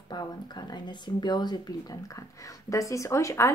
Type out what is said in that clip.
Aufbauen kann, eine Symbiose bilden kann. Das ist euch allen.